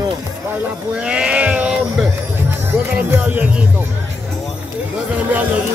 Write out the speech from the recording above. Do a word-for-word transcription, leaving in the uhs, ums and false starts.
Baila pues, hombre. No se le miedo al viejito. No se le miedo al viejito.